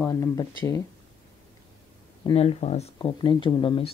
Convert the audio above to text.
सवाल नंबर 6, इन अल्फाज को अपने जुमलों में।